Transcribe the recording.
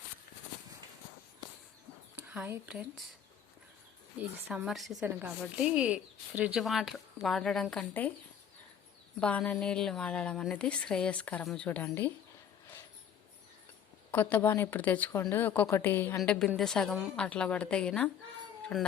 Hi friends, ఈ summer season కాబట్టి fridge water వాడడం కంటే బాణ నీళ్ళు వాడడం అనేది శ్రేయస్కరం. చూడండి, కొత్త బాణ ఇప్పుడు తెచ్చుకోండి. ఒక్కొక్కటి అంటే బిందె సగం అట్లా పడితే గిన 2.